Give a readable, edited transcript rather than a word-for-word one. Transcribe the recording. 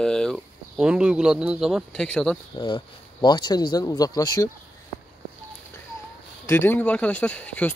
Onu da uyguladığınız zaman tekrardan bahçenizden uzaklaşıyor. Dediğim gibi arkadaşlar,